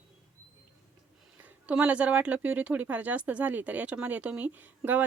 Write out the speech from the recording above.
तुम्हाला जर वाटलं प्युरी थोडीफार जास्त झाली तर याच्यामध्ये तुम्ही गव्हाचं.